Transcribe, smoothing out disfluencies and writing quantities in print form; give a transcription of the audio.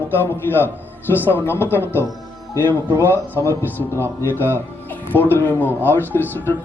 ముఖాముఖిగా చూస్తామన్న నమ్మకంతో మేము ప్రభా సమర్పిస్తుంటున్నాం. ఈ యొక్క ఫోటోను మేము ఆవిష్కరిస్తుంటే.